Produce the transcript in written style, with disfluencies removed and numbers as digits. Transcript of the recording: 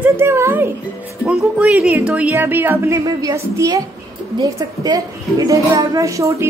भाई, उनको कोई नहीं। तो ये अभी अपने में व्यस्त ही है, देख सकते हैं। ये देख रहा है अपना शो।